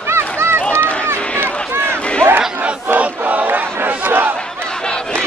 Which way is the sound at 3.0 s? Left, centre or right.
Right.